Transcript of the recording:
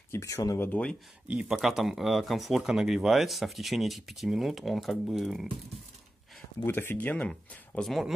Кипяченой водой. И пока там конфорка нагревается, в течение этих 5 минут он как бы будет офигенным. Возможно,